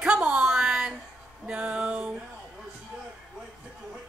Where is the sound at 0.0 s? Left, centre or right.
Centre.